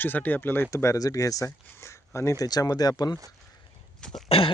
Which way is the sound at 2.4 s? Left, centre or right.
Left.